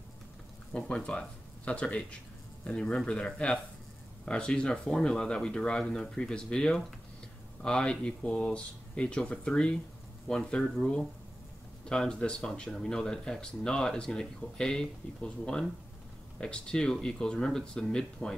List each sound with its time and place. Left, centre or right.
0.7 s speech: centre